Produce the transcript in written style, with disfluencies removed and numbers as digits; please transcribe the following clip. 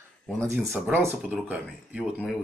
Он один собрался под руками, и вот мы его.